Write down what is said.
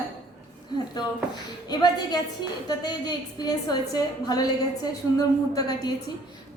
তো এবার যে গেছি, এটাতে যে এক্সপিরিয়েন্স হয়েছে ভালো লেগেছে, সুন্দর মুহূর্ত কাটিয়েছি।